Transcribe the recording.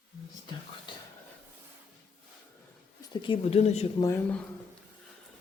Ось так от. Ось такий будиночок маємо.